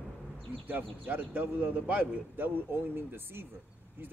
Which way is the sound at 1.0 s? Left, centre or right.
Right.